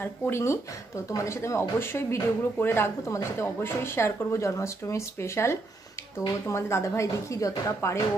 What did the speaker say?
আর করিনি। তো তোমাদের সাথে আমি অবশ্যই ভিডিওগুলো করে রাখবো, তোমাদের সাথে অবশ্যই শেয়ার করবো জন্মাষ্টমী স্পেশাল। তো তোমাদের দাদাভাই দেখি যতটা পারে ও।